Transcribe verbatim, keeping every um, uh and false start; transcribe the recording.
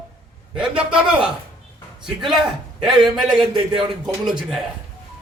ఏం చెప్తావు నువ్వు? సిగ్గులే. ఏ ఎమ్మెల్యే ఎంత అయితే ఎవరికి కొమ్ములు వచ్చినాయా?